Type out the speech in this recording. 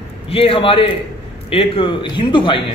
ये हमारे एक हिंदू भाई हैं।